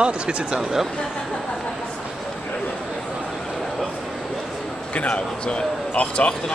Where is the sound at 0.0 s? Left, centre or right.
Right.